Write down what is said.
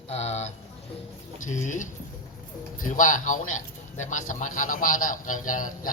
ถือว่าเฮาเนี่ยได้มาสัมมาคารวะแล้วก็อยาก